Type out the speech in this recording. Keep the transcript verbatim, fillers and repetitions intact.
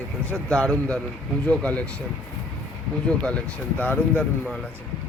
দেখুন সব দারুণ দারুণ পুজো কালেকশন, পুজো কালেকশন, দারুণ দারুণ মাল আছে।